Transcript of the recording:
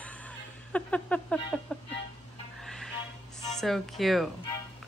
So cute.